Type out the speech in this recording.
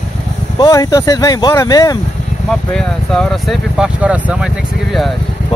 Porra, então vocês vão embora mesmo? Uma pena, essa hora sempre parte do coração, mas tem que seguir viagem.